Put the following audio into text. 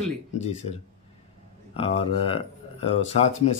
जी sir. और साथ में।